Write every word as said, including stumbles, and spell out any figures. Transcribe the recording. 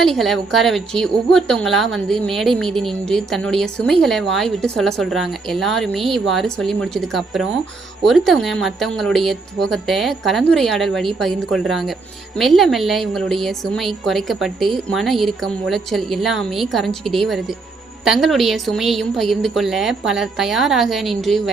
நோயாளிகளை உட்கார வச்சு ஒவ்வொருத்தவங்களா வந்து மேடை மீது நின்று தன்னுடைய சுமைகளை வாய் விட்டு சொல்ல சொல்கிறாங்க. எல்லாருமே இவ்வாறு சொல்லி முடிச்சதுக்கு அப்புறம் ஒருத்தவங்க மற்றவங்களுடைய சோகத்தை கலந்துரையாடல் வழி பகிர்ந்து கொள்கிறாங்க. மெல்ல மெல்ல இவங்களுடைய சுமை குறைக்கப்பட்டு மன இறுக்கம், உளைச்சல் எல்லாமே கரைஞ்சிக்கிட்டே வருது. தங்களுடைய சுமையையும் பகிர்ந்து கொள்ள பலர் தயாராக நின்று.